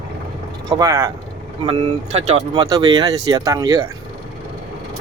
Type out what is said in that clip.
เพราะว่ามันถ้าจอดบนมอเตอร์เวย์น่าจะเสียตังค์เยอะ